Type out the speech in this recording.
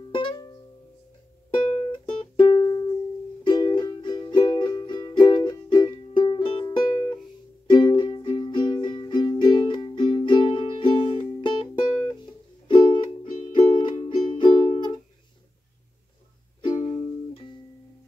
(no speech)